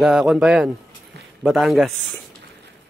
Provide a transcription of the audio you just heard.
Kwan pa yan. Batangas.